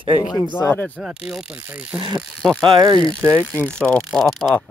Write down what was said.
Well, I'm glad it's not the open face. Why are you taking so long?